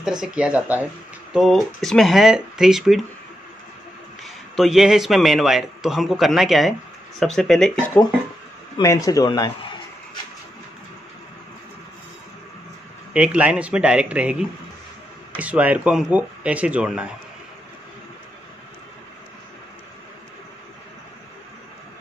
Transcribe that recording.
तरह से किया जाता है। तो इसमें है 3 स्पीड, तो ये है इसमें मेन वायर। तो हमको करना क्या है, सबसे पहले इसको मेन से जोड़ना है। एक लाइन इसमें डायरेक्ट रहेगी, इस वायर को हमको ऐसे जोड़ना है।